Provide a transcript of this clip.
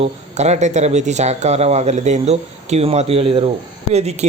Karate ತರಬೇತಿ ಸಹಕಾರವಾಗಲಿದೆ ಎಂದು ಕಿವಿಮಾತು ಹೇಳಿದರು. ವೇದಿಕೆ.